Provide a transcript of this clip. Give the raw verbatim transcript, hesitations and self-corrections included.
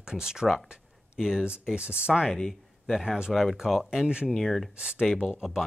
Construct is a society that has what I would call engineered stable abundance.